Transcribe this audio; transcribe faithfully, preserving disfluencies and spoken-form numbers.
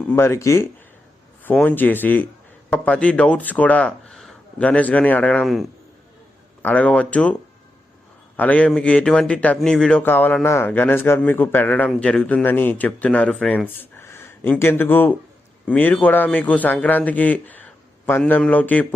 నెంబర్కి ఫోన్ చేసి ప్రతి డౌట్స్ కూడా గణేష్ గారిని అడగడం అడగవచ్చు. అలాగే మీకు ఎటువంటి టప్నీ వీడియో కావాలన్నా గణేష్ గారు మీకు పెట్టడం జరుగుతుందని చెప్తున్నారు ఫ్రెండ్స్. ఇంకెందుకు, మీరు కూడా మీకు సంక్రాంతికి పందెంలోకి.